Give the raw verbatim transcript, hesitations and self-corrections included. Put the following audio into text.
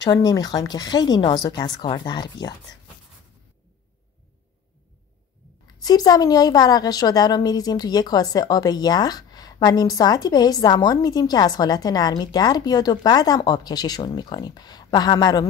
چون نمی‌خوایم که خیلی نازک از کار در بیاد. سیب زمینی های ورقه شده رو می‌ریزیم تو یک کاسه آب یخ و نیم ساعتی بهش زمان می‌دیم که از حالت نرمی در بیاد و بعدم آبکشیشون می‌کنیم و همه رو.